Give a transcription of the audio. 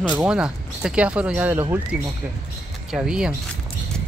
Nuevona. Estas que ya fueron ya de los últimos que habían.